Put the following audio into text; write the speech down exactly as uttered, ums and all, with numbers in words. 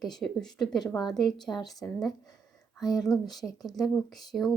Kişi üçlü bir vade içerisinde hayırlı bir şekilde bu kişiye.